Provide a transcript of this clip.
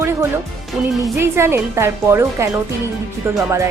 করে হলো? উনি নিজেই জানেন, তারপরেও কেন তিনি লিখিত জমা দেন।